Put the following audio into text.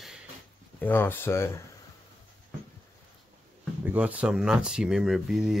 Yeah, so we got some Nazi memorabilia.